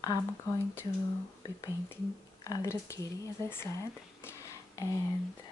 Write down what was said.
I'm going to be painting a little kitty, as I said, and